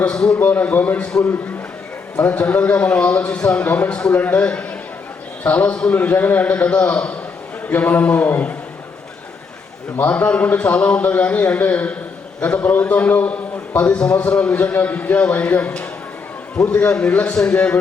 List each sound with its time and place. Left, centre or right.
0.0 s a man's voice: centre
0.3 s a man's voice: left
2.2 s a man's voice: left
5.9 s a man's voice: left
10.0 s a man's voice: left